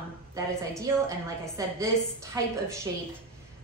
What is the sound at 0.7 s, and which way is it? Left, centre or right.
A woman's voice, centre.